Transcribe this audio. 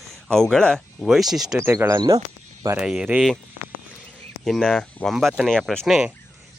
ಅವುಗಳ ವೈಶಿಷ್ಟ್ಯತೆಗಳನ್ನು ಬರೆಯಿರಿ. ಇನ್ನು ಒಂಬತ್ತನೆಯ ಪ್ರಶ್ನೆ.